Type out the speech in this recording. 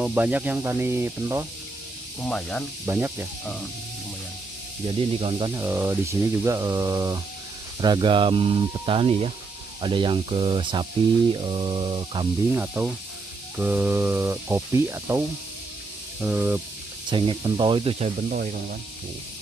Banyak yang tani pentol? Lumayan. Banyak ya? Lumayan. Jadi ini kawan-kawan, di sini juga ragam petani ya. Ada yang ke sapi, kambing, atau ke kopi, atau cengek pentol itu, cabai pentol ya kawan-kawan.